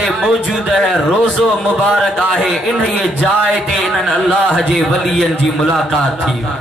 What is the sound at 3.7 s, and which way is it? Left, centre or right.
A man's voice, centre.